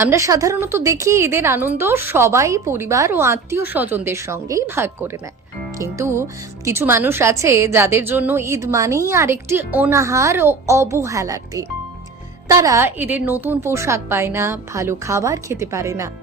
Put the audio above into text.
আমরা সাধারণত দেখি ঈদের আনন্দ সবাই পরিবার ও আত্মীয় স্বজনদের সঙ্গেই ভাগ করে নেয়, কিন্তু কিছু মানুষ আছে যাদের জন্য ঈদ মানেই আরেকটি অনাহার ও অবহেলার দিন। তারা ঈদের নতুন পোশাক পায় না, ভালো খাবার খেতে পারে না।